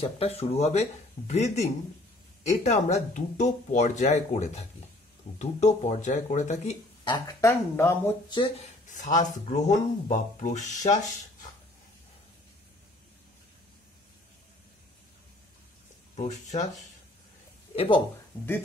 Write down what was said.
Chapter শুরু হবে। Breathing, এটা আমরা দুটো পর্যায়ে করে থাকি, দুটো পর্যায়ে করে থাকি। একটার নাম হচ্ছে শ্বাস গ্রহণ বা প্রশ্বাস, এবং।